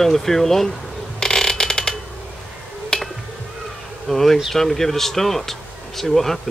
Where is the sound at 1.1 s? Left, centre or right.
Centre.